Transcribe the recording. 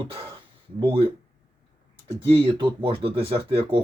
Тут були дії, тут можна досягти якого.